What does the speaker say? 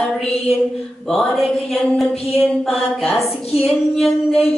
เรียนบ่ได้ขยันมันเพียรปากกาสิเขียนยังได้